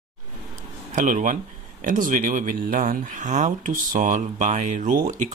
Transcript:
Hello everyone, in this video we will learn how to solve by row